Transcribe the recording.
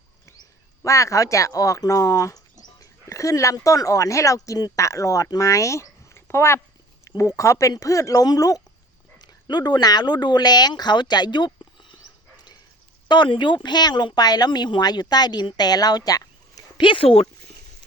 ว่าเขาจะออกหนอ ขึ้นลำต้นอ่อนให้เรากินตลอดไหม เพราะว่า บุกเขาเป็นพืชล้มลุก ฤดูหนาวฤดูแล้งเขาจะยุบ ต้นยุบแห้งลงไปแล้วมีหัวอยู่ใต้ดินแต่เราจะ พิสูจน์